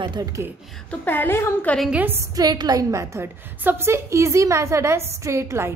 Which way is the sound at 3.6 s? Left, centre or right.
Right.